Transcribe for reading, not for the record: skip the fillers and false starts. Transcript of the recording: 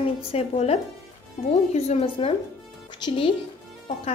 C bo'lib, bu yuzimizni kuchli.